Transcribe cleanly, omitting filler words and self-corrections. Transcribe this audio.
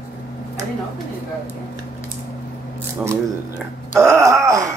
I didn't open it yet. Oh, maybe they're there. Ah!